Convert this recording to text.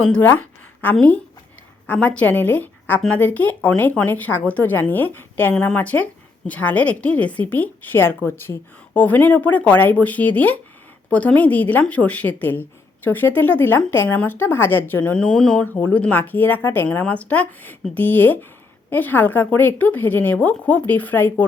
বন্ধুরা, আমি আমার চ্যানেলে আপনাদেরকে অনেক অনেক স্বাগত জানিয়ে ট্যাংরা মাছের ঝালের একটি রেসিপি শেয়ার করছি। ওভেনের ওপরে কড়াই বসিয়ে দিয়ে প্রথমেই দিয়ে দিলাম সর্ষের তেল। সর্ষের তেলটা দিলাম ট্যাংরা মাছটা ভাজার জন্য। নুন ও হলুদ মাখিয়ে রাখা ট্যাংরা মাছটা দিয়ে বেশ হালকা করে একটু ভেজে নেব, খুব ডিপ ফ্রাই।